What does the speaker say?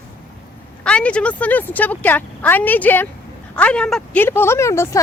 Anneciğim ıslanıyorsun, çabuk gel. Anneciğim. Aynen bak gelip alamıyorum da.